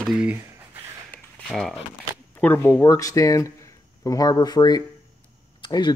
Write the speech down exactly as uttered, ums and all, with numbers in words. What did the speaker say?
The uh, portable work stand from Harbor Freight. These are